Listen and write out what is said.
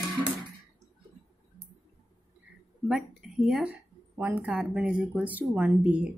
But here 1 carbon is equals to 1 BH.